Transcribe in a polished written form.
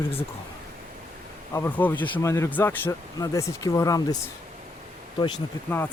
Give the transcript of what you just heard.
Рюкзаком. А враховуючи, що в мене рюкзак ще на 10 кг десь точно 15.